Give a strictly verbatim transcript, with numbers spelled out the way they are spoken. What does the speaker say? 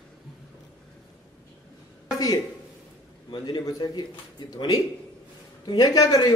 है। मंजू ने पूछा कि ये धोनी, तुम यहाँ क्या कर रही हो?